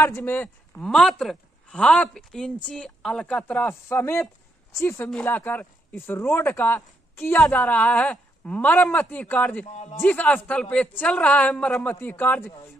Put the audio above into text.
में मात्र हाफ इंची अलकतरा समेत चिफ मिलाकर इस रोड का किया जा रहा है मरम्मती कार्य। जिस स्थल पे चल रहा है मरम्मती कार्य,